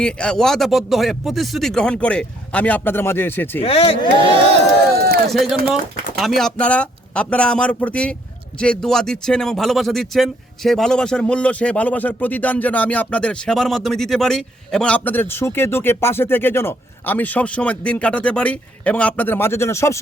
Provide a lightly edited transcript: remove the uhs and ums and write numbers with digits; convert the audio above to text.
ওয়াদাবদ্ধ হয়ে প্রতিশ্রুতি গ্রহণ করে আমি আপনাদের মাঝে এসেছি। তো সেই জন্য আমি আপনারা আমার প্রতি যে দোয়া দিচ্ছেন এবং ভালোবাসা দিচ্ছেন, সেই ভালোবাসার মূল্য, সেই ভালোবাসার প্রতিদান যেন আমি আপনাদের সেবার মাধ্যমে দিতে পারি এবং আপনাদের সুখে দুঃখে পাশে থেকে যেন আমি সব সময় দিন কাটাতে পারি এবং আপনাদের মাঝে যেন সব।